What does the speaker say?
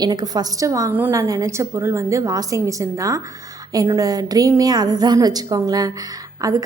எனக்கு ஃபஸ்ட்டு வாங்கணும்னு நான் நினச்ச பொருள் வந்து வாஷிங் மிஷின் தான். என்னோடய ட்ரீமே அதுதான் வச்சுக்கோங்களேன். அதுக்கு.